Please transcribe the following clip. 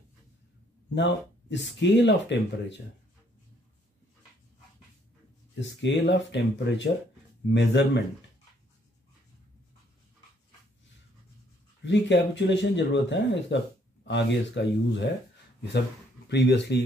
Now scale of temperature, scale of temperature measurement, recapitulation जरूरत है इसका, आगे इसका यूज है, ये सब प्रीवियसली।